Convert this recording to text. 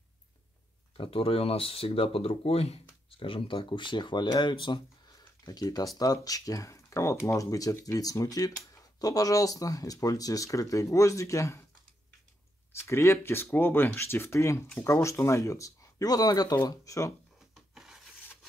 Которые у нас всегда под рукой, скажем так, у всех валяются, какие-то остаточки. Кого-то, может быть, этот вид смутит, то, пожалуйста, используйте скрытые гвоздики, скрепки, скобы, штифты, у кого что найдется. И вот она готова. Все.